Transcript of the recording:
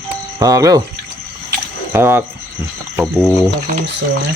ออกเร็ว ถอยออก ปลาบู ปลาบูสอง